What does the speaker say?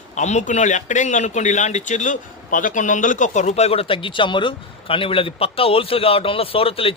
అమ్ముకున్న వాళ్ళు ఎక్కడేం కనుక్కోండి, ఇలాంటి చీరలు 1100కు ఒక్క రూపాయి కూడా తగ్గించి అమ్మరు. కానీ వీళ్ళది పక్కా హోల్సేల్ కావడంలో సూరత్లో.